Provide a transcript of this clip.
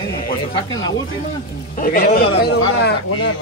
Cuando saquen la última. Una.